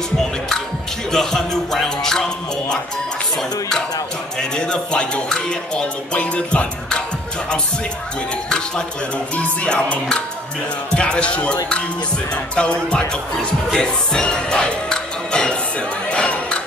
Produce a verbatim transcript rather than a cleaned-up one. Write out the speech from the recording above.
Wanna kill, kill the hundred round drum on my so dumb, and it'll fly your head all the way to London. I'm sick with it, rich like Little Easy. I'm a mill. Got a short fuse and I'm thrown like a frisbee. Get silly, get silly.